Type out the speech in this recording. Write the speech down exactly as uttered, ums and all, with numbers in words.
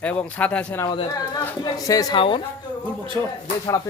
এবং সাথে আছেন আমাদের সেই সাউন্ড যে ছাড়া।